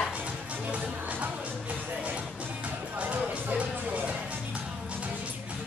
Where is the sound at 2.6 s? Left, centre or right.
Right.